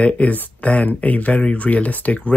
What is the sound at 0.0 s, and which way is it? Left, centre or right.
Speech, left.